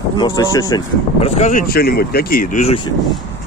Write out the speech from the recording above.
Может, еще что-нибудь. Расскажите что-нибудь, какие движухи?